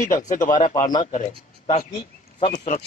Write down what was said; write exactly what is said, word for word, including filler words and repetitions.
ढंग से दोबारा पालना करें ताकि सब सुरक्षित।